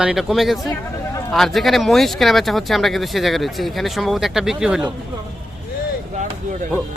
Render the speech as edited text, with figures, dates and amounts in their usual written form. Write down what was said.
এটা কমে গেছে। আর যেখানে মহিষ কেনা বেচা হচ্ছে আমরা কিন্তু সে জায়গায় রয়েছে। এখানে সম্ভবত একটা বিক্রি হলো।